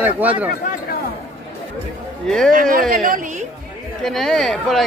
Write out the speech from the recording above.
De 4. Yeah. Amor de Loli. ¿Quién es? Por